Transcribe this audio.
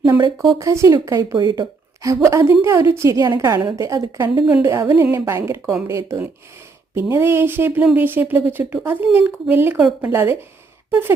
നമ്മുടെ കോക്കാച്ചി ലുക്കായി പോയിട്ടോ. അപ്പോൾ അതിന്റെ ആ ഒരു ചിരിയാണ് കാണുന്നത്. അത് കണ്ടും കൊണ്ട് അവൻ എന്നെ ഭയങ്കര കോമഡിയായി തോന്നി. പിന്നെ അത് എ ഷേപ്പിലും ബി ഷേപ്പിലൊക്കെ ചുട്ടു. അതിൽ ഞാൻ വലിയ കുഴപ്പമില്ലാതെ പെർഫെക്റ്റ്.